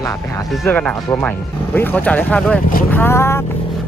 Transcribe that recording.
ลาดไปหาซื้อเสื้อกันหนาวตัวใหม่เฮ้ยเขาจ่ายได้ค่าด้วยขอบคุณครับ